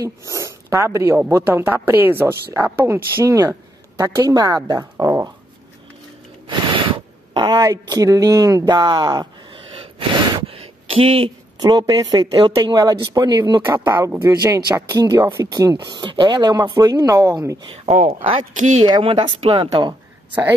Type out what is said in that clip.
Pra abrir, ó. O botão tá preso, ó. A pontinha tá queimada, ó. Ai, que linda! Que flor perfeita. Eu tenho ela disponível no catálogo, viu, gente? A King of King. Ela é uma flor enorme. Ó, aqui é uma das plantas, ó.